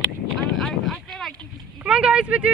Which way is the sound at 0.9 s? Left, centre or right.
Centre.